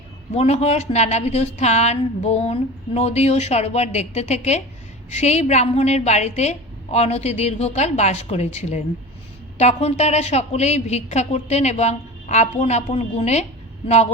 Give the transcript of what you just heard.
মনোহর নানাবিধ স্থান, বন, নদী ও সরোবর দেখতে থেকে সেই ব্রাহ্মণের বাড়িতে অনতি দীর্ঘকাল বাস করেছিলেন। তখন তারা সকলেই ভিক্ষা করতেন এবং আপন আপন গুণে নগর।